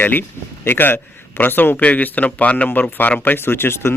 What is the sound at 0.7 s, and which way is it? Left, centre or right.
A man's voice, left.